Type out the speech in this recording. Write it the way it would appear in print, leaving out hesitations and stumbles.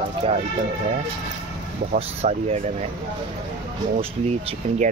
क्या आइटम है, बहुत सारी आइटम है, मोस्टली चिकन की।